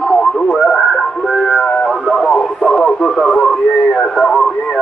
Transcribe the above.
Pour nous, hein. Mais à part ça, ça va bien, ça va bien.